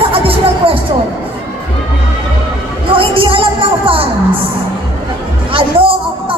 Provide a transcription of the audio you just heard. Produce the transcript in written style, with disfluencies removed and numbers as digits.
Additional question. Yung hindi alam ng fans, ano ang